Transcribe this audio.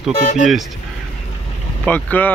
Кто тут есть. Пока.